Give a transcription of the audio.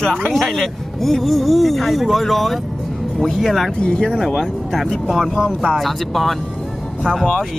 ล้างใหญ่เลยวู้วู้วู้ร้อยร้อย โอ้ยเฮียล้างทีเฮียเท่าไหร่วะ30 ปอนด์พ่อมึงตาย 30 ปอนด์ Car wash.